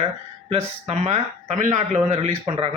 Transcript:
Plus நம்ம தமிழ்நாட்டில் வந்து ரிலீஸ் பண்ணுறாங்க.